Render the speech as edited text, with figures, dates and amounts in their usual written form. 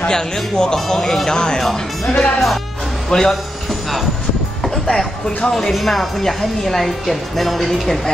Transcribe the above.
อยากเลือกวัวกับห้องเองได้เหรอ ไม่เป็นไรหรอกวรยศ ตั้งแต่คุณเข้าโรงเรียนนี้มาคุณอยากให้มีอะไรเปลี่ยนในโรงเรียนนี้เปลี่ยนแปลง